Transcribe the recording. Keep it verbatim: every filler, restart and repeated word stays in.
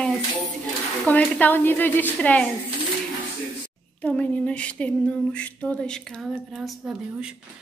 Como é que tá o nível de estresse? Então, meninas, terminamos toda a escada, graças a Deus.